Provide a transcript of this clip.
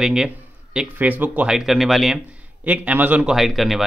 करेंगे, एक फेसबुक को हाइड करने वाले हैं, एक अमेज़न को हाइड करने वाले।